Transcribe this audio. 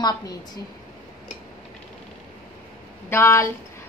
মাপ নিয়েছি। ডাল।